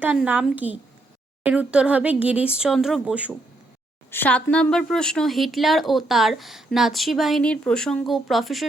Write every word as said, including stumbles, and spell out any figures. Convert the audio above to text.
তার নাম কি? এর উত্তর হবে গিরিশচন্দ্র বসু। সাত নম্বর প্রশ্ন, হিটলার ও তার নাৎসি বাহিনীর প্রসঙ্গ প্রফেসর।